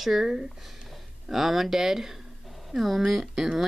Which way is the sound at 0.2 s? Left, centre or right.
Centre.